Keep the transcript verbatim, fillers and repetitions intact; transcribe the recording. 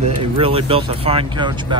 They really built a fine coach back.